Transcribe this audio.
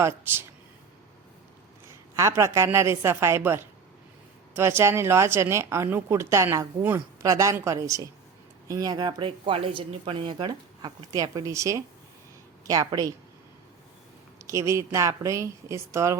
આ પ્રકારના રેસા ફાઇબર ત્વચાને લોચ અને અનુકૂળતાના ગુણ પ્રદાન કરે છે. અહીંયા આગળ આપણે કોલેજનની પણ અહીંયા આગળ આકૃતિ આપેલી છે કે આપણે કેવી રીતના આપણે એ સ્તર.